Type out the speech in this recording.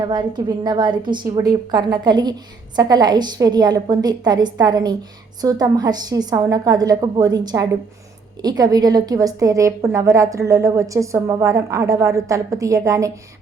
వారికి విన్నవారికి శివుడి కరుణ కలిగి సకల ఐశ్వర్యాలు పొంది తరిస్తారని సూత మహర్షి శౌనకాదులకు బోధించాడు. ఇక వీడియోలోకి వస్తే, రేపు నవరాత్రులలో వచ్చే సోమవారం ఆడవారు తలుపు తీయగానే.